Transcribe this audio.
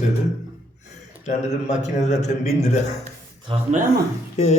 Dedi. Ben dedim makine zaten 1000 lira. Takmaya mı?